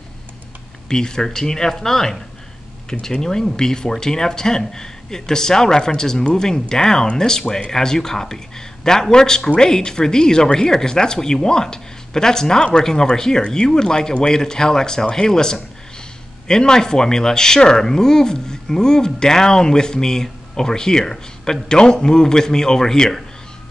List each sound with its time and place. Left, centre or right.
0.8 s speech: centre